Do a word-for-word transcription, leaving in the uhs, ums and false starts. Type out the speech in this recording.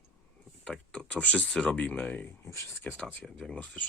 Tak to, co wszyscy robimy i wszystkie stacje diagnostyczne.